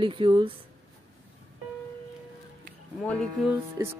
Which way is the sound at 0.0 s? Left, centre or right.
Right.